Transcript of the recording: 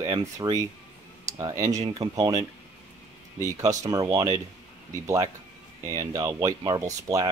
M3 engine component. The customer wanted the black and white marble splash.